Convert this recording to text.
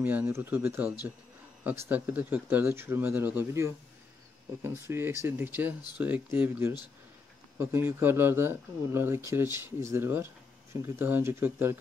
Yani rutubeti alacak. Aksi takdirde köklerde çürümeler olabiliyor. Bakın suyu eksildikçe su ekleyebiliyoruz. Bakın yukarılarda, buralarda kireç izleri var. Çünkü daha önce kökler